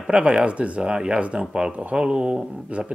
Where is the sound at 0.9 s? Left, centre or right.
Right.